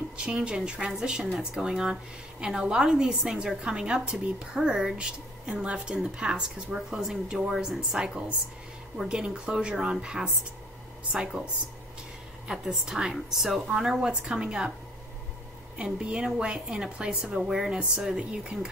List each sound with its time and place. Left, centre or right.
0.2 s a woman's voice: centre
12.4 s a woman's voice: centre
15.8 s a woman's voice: centre